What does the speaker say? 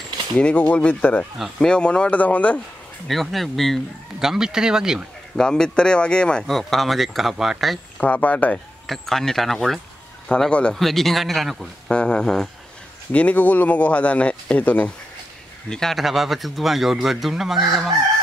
ගිනි කුකුල් බිත්තර. මේව මොනවටද හොඳ? මේක හොඳ මේ ගම් බිත්තරේ වගේම. ගම් බිත්තරේ වගේමයි. ඔව්, කහම දෙක කහ පාටයි. කහ පාටයි. කන්නේ තනකොළ. තනකොළ. වැඩියෙන් කන්නේ තනකොළ. හා හා හා. ගිනි කුකුල්ලු මොකෝ හදන්න හිතුනේ? නිකාට සභාපතිතුමා ජෝඩුවක් දුන්නා, මම ඒක මං.